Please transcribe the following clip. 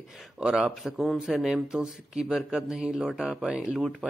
और आप सुकून से नेमतों की बरकत नहीं लूट पाएंगे।